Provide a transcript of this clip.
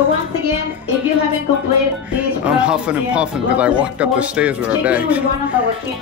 Once again, if you haven't completed this, I'm huffing and puffing because I walked up the stairs with our bags.